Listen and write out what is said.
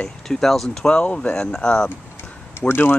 2012, and we're doing